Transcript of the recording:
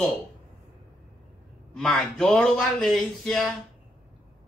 Mayor valencia.